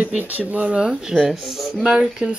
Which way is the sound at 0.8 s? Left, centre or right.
Centre.